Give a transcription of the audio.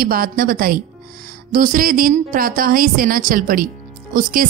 बात न बताई। दूसरे दिन प्रातः ही सेना चल पड़ी। उसके।